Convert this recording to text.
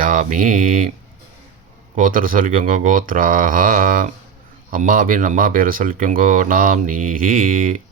கோத்திர சொல்லிக்கோங்க. கோத்ராஹ. அம்மாவின் அம்மா பேரை சொல்லிக்கோங்கோ. நாம் நீஹி.